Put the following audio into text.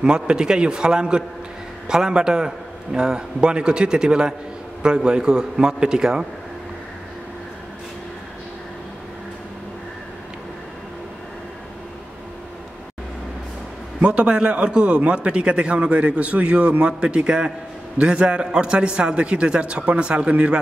मतपेटिका यो फलामबाट बनेको थियो, त्यति बेला प्रयोग भएको मतपेटिका हो। म तपाईहरुलाई अर्को मतपेटिका देखाउन गइरहेको छु। यो मतपेटिका 2048 सालदेखि 2056 सालको निर्वाचन।